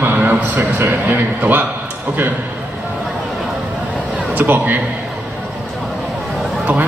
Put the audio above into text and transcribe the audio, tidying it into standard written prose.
มาแล้วเขินๆนิดนึงแต่ว่าโอเค จะบอกงี้ ต่อให้